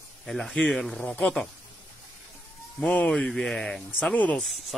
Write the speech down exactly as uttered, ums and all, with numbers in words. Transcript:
El ají, el rocoto. Muy bien. Saludos.